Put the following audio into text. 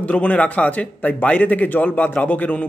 দ্রবণে রাখা আছে, তাই বাইরে থেকে জল বা দ্রাবকের অণু।